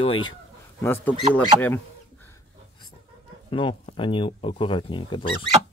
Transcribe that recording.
Ой, наступила прям. Ну, они аккуратненько должны.